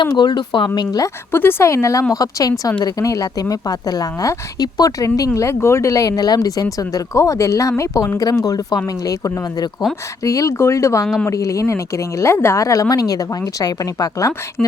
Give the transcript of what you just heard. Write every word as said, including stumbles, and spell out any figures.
Gold ஃபார்மிங்கில் புதுசாக என்னெல்லாம் முகப் chains வந்திருக்குன்னு எல்லாத்தையுமே பார்த்துடலாங்க. இப்போது ட்ரெண்டிங்கில் கோல்டில் என்னெல்லாம் டிசைன்ஸ் வந்திருக்கோ அது எல்லாமே இப்போ one gram gold ஃபார்மிங்லேயே கொண்டு வந்திருக்கோம். ரியல் கோல்டு வாங்க முடியலையேன்னு நினைக்கிறீங்கள, தாராளமாக நீங்கள் இதை வாங்கி ட்ரை பண்ணி பார்க்கலாம். இந்த.